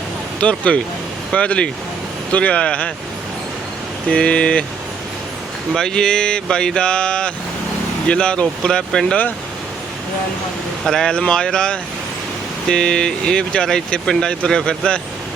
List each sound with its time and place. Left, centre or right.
0.3 s speech: centre
4.1 s speech: centre
5.7 s speech: centre
10.8 s speech: centre